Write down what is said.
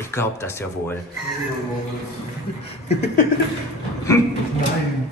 Ich glaub das ja wohl. Nein.